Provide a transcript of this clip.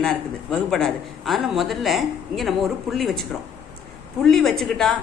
இருக்குது, வகுப்படாது. அதனால் முதல்ல இங்கே நம்ம ஒரு புள்ளி வச்சுக்கிறோம். புள்ளி வச்சுக்கிட்டா.